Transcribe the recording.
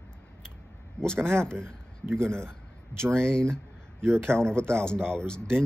What's going to happen? You're going to drain your account of $1,000. Then